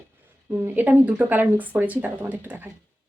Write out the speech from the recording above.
এটা আমি দুটো কালার মিক্স করেছি, তারপর তোমাদের একটু দেখাই।